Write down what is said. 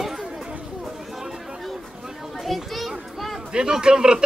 Дидо към врата.